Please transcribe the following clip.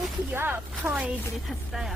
피규어 파워에이드를 샀어요.